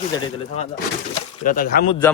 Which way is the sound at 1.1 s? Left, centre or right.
Left.